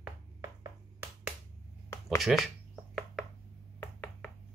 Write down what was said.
Počuješ?